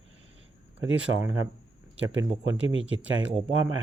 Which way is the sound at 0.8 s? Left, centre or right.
Right.